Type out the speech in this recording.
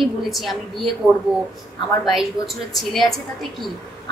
বলেছি আমি বিয়ে করব, আমার 22 বছরের ছেলে আছে, তাতে কি?